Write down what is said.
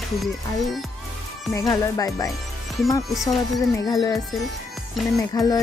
ধূলি। আৰু Meghalaya bye bye. ইমান ওচৰতে যে মেঘালয় আছিল, মানে মেঘালয়।